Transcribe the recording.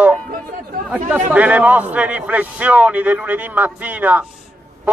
Delle vostre riflessioni del lunedì mattina.